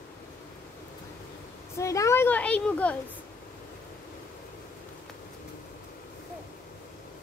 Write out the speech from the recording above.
So now I got 8 more goes.